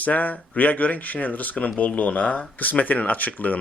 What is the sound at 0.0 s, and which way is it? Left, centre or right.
Speech, left.